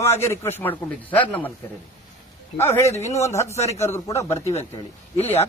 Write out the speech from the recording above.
ನಾವಾಗೆ request ಮಾಡ್ಕೊಂಡಿದ್ವಿ, sir ನಮ್ಮನ್ನು ಕರೀರಿ. ನಾವು ಹೇಳಿದ್ವಿ, ಇನ್ನೂ ಒಂದು 10 ಸಾರಿ ಕರೆದ್ರು ಕೂಡ ಬರ್ತೀವಿ ಅಂತ ಹೇಳಿ. ಇಲ್ಲಿ.